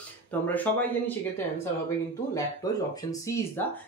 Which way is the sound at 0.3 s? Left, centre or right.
Centre.